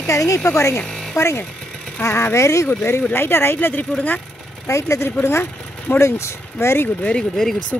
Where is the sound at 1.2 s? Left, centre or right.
Left.